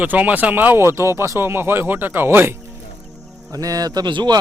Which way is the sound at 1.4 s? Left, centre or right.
Right.